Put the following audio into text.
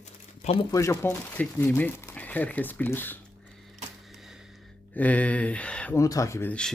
Pamuk ve Japon tekniğimi herkes bilir. Onu takip edin.